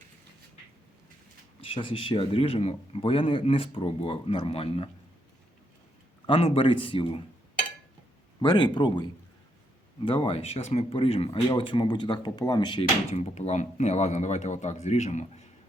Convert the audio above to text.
Зараз іще одріжемо, бо я не спробував нормально. А ну, бери цілу. Бери, пробуй. Давай, зараз ми поріжемо. А я оцю, мабуть, отак пополам ще і потім пополам. Не, ладно, давайте отак зріжемо.